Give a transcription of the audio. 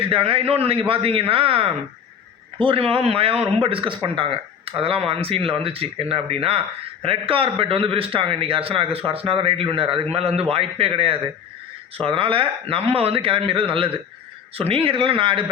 பேசிட்டாங்க. இன்னொன்று நீங்கள் பார்த்தீங்கன்னா பூர்ணிமாவும் மாயாவும் ரொம்ப டிஸ்கஸ் பண்ணிட்டாங்க. அதெல்லாம் அன்சீனில் வந்துச்சு. என்ன அப்படின்னா ரெட் கார்பெட் வந்து விரிச்சிட்டாங்க இன்றைக்கி அர்ச்சனாக்கு. ஸோ அர்ச்சனா தான் டைட்டில் வின்னர், அதுக்கு மேலே வந்து வாய்ப்பே கிடையாது. ஸோ அதனால் நம்ம வந்து கிளம்பிடுறது நல்லது. ஸோ நீங்கள் எடுக்கலாம், நான் எடுப்பேன்.